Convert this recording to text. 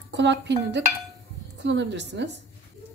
Kolat peyniri de kullanabilirsiniz.